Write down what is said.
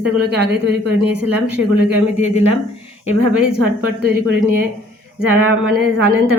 সেগুলোকে আগে তৈরি করে নিয়েছিলাম, সেগুলোকে আমি দিয়ে দিলাম। এভাবেই ঝটপট তৈরি করে নিয়ে যারা মানে জানেন তারা।